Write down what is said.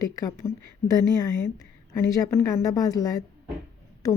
कापून, धने आहेत आणि जे आपण कांदा भाजला आहे तो.